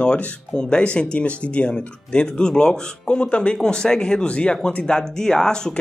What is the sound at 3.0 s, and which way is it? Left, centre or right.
Speech, left.